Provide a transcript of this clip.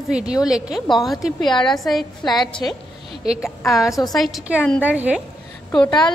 Video लेके। बहुत ही प्यारा सा एक फ्लैट है, एक सोसाइटी के अंदर है। टोटल।